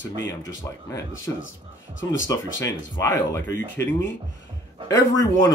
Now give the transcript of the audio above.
To me, I'm just like, man, this shit is, some of the stuff you're saying is vile. Like, are you kidding me? Every one